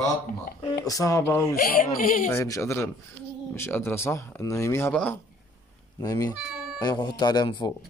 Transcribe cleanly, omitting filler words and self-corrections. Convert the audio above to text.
فاطمة. صعبة أوي، صعبة. هي مش قادرة، مش قادرة، صح؟ نيميها بقى، نيميها. أيوة، حط عليها من فوق.